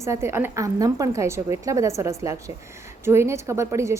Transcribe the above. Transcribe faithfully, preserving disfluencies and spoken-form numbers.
સાથે અને આમનામ પણ ખાઈ શકો, એટલા બધા સરસ લાગશે. જોઈને જ ખબર પડી જશે.